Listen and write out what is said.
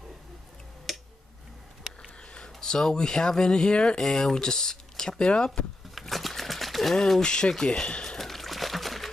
So we have it in here, and we just cap it up and we shake it.